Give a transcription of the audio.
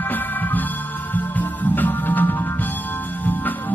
(no speech)